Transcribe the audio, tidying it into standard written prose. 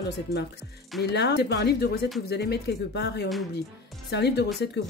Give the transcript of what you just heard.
Dans cette marque. Mais là, c'est pas un livre de recettes que vous allez mettre quelque part et on oublie. C'est un livre de recettes que